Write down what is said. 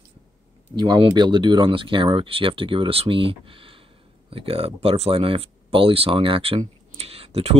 I won't be able to do it on this camera because you have to give it a swingy, like a butterfly knife balisong action. The tool.